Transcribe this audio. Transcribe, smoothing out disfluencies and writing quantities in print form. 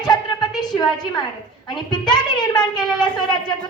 छत्रपती शिवाजी महाराज. आणि पित्याने निर्माण केलेल्या स्वराज्याचं.